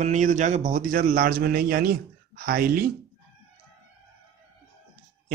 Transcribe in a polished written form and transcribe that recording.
बन रही है तो जाके बहुत ही ज़्यादा लार्ज बनेगी, यानी हाईली।